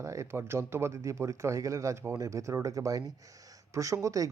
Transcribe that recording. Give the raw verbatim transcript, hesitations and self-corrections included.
এরপর যন্ত্রপাতি দিয়ে পরীক্ষা হয়ে গেলে রাজভবনের ভেতরে ঢোকে বাহিনী। প্রসঙ্গত এই।